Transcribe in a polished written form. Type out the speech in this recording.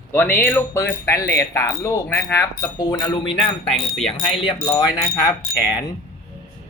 ตัวนี้ลูกปืนสแตนเลส3ลูกนะครับ spool อลูมิเนียมแต่งเสียงให้เรียบร้อยนะครับ แขน